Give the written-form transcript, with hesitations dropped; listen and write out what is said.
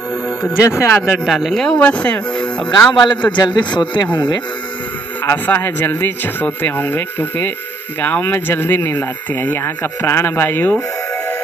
तो जैसे आदत डालेंगे वैसे। और गांव वाले तो जल्दी सोते होंगे, आशा है जल्दी सोते होंगे, क्योंकि गांव में जल्दी नींद आती है। यहाँ का प्राण वायु।